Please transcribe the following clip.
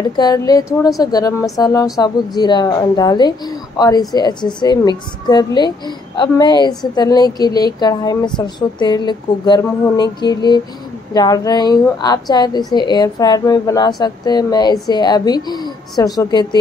कर ले, थोड़ा सा गरम मसाला और साबुत जीरा डालें और इसे अच्छे से मिक्स कर ले। अब मैं इसे तलने के लिए कढ़ाई में सरसों तेल को गर्म होने के लिए डाल रही हूँ। आप चाहे तो इसे एयर फ्रायर में भी बना सकते हैं। मैं इसे अभी सरसों के तेल।